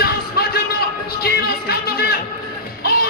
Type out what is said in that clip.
ダンスパトゥーンの率います監督。